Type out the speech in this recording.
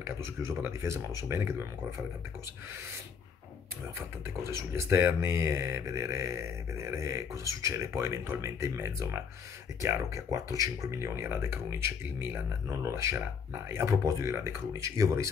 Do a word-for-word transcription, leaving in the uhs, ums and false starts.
Mercato su chiuso per la difesa, ma lo so bene che dobbiamo ancora fare tante cose. Dobbiamo fare tante cose sugli esterni e vedere, vedere cosa succede poi eventualmente in mezzo, ma è chiaro che a quattro cinque milioni Rade Krunic il Milan non lo lascerà mai. A proposito di Rade Krunic, io vorrei